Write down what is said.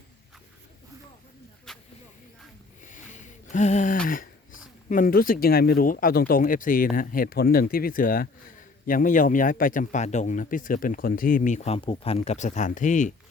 เฮ้ย มันรู้สึกยังไงไม่รู้ เอาตรงๆ FC นะฮะเหตุผลหนึ่งที่พี่เสือ ยังไม่ยอมย้ายไปจำปาดงนะพี่เสือเป็นคนที่มีความผูกพันกับสถานที่